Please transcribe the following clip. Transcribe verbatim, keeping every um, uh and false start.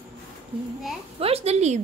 There? Where's the leaves?